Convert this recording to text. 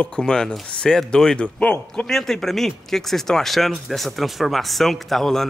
Louco, mano. Cê é doido. Bom, comenta aí pra mim o que que vocês estão achando dessa transformação que tá rolando.